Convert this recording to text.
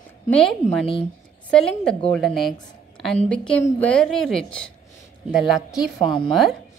made money selling the golden eggs and became very rich. The lucky farmer.